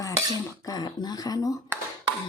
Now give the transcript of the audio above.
าดแกงผักกาดนะคะเนาะ